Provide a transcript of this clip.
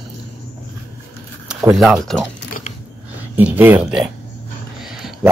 Quell'altro, il verde, va.